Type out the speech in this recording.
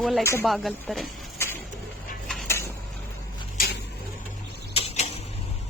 వాళ్ళు అయితే బాగా కలుపుతారు.